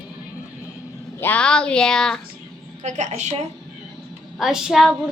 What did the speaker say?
Ya al ya. Kanka aşağı. Aşağı burada.